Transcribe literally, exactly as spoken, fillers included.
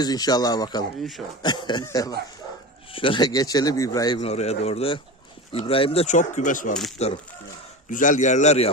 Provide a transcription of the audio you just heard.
İnşallah bakalım. İnşallah. İnşallah. Şöyle geçelim İbrahim'in oraya doğru. İbrahim'de çok kümes var muhtarım. Güzel yerler yap.